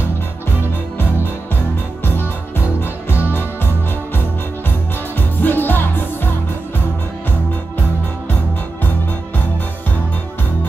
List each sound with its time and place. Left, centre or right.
2.8 s music: left
5.1 s music: left